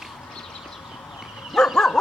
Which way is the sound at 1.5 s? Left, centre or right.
Centre.